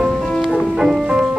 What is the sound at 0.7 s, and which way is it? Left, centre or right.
Music, centre.